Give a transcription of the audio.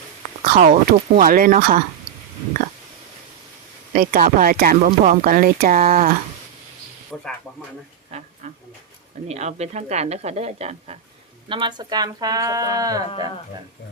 เข้าทุกงวดเลยเนาะค่ะ ค่ะ ไปกราบพระอาจารย์พร้อมๆ กันเลยจ้า ภาษาประมาณนะ ค่ะอ่ะ วันนี้เอาเป็นทางการนะคะเด้ออาจารย์ค่ะ นมัสการค่ะอาจารย์ค่ะ